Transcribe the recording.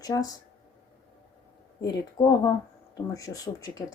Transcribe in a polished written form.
Час і рідкого, тому що супчики.